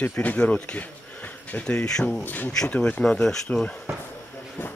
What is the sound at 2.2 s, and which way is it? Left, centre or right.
Speech, left.